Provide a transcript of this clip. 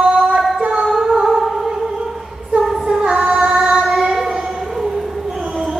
ดจง สงสาร